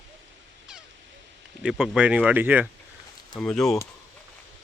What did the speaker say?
દીપકભાઈની વાડી છે, તમે જુઓ.